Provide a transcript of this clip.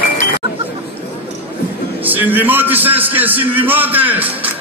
Συνδημότισσες και συνδημότες.